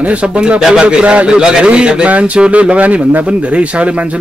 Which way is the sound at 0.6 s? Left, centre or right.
Centre.